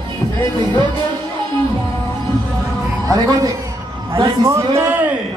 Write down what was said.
Excelente Joker. Alecote. ¡Alecote!